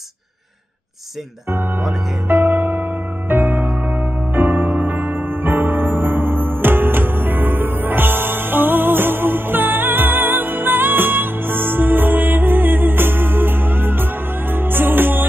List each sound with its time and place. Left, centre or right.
2.2 s music: right